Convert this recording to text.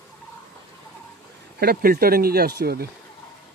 ସେଇଟା ଫିଲ୍ଟରିଂ ହେଇକି ଆସୁଛି ବୋଧେ।